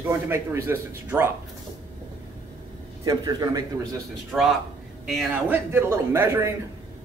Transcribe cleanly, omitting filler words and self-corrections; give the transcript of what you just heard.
Going to make the resistance drop. Temperature is going to make the resistance drop. And I went and did a little measuring.